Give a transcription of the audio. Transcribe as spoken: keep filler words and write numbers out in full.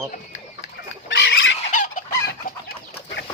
ครับ